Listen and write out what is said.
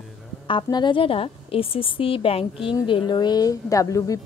আপনারা যারা SSC, banking, railway, WBP.